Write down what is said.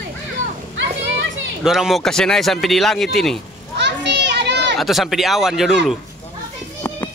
Dorang mo kase nae sampe di langit ini? Atau sampe di awan jo dulu?